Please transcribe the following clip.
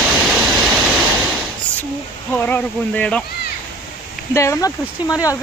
சூப்பராக இருக்கும் இந்த இடம். இந்த இடம்லாம் கிறிஸ்டி மாதிரி.